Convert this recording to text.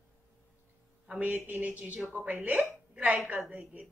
हम ये तीनों चीजों को पहले ग्राइंड कर देंगे।